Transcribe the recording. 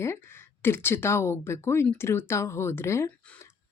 ತಿರ್ಚುತ್ತಾ ಹೋಗಬೇಕು. ಹಿಂಗೆ ತಿರುಗ್ತಾ ಹೋದರೆ.